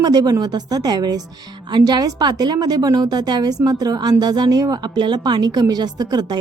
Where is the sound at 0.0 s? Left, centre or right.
Right.